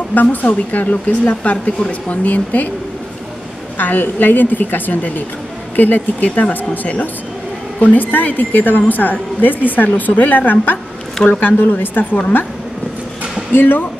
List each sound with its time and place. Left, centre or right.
0.1 s a woman's voice: left
3.7 s a woman's voice: left
6.2 s speech: left
6.5 s a woman's voice: left
11.5 s a woman's voice: left
13.5 s speech: left